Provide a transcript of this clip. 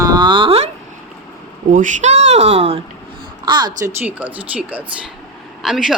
Ocean, আচ্ছা ঠিক আছে, ঠিক আছে, আমি সব।